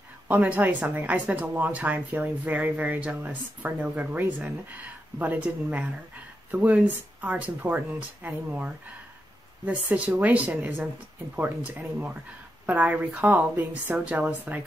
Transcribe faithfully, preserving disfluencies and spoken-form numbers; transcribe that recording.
Well, I'm gonna tell you something. I spent a long time feeling very, very jealous for no good reason, but it didn't matter. The wounds aren't important anymore. The situation isn't important anymore. But I recall being so jealous that I